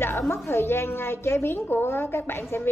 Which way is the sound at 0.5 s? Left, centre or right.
Left.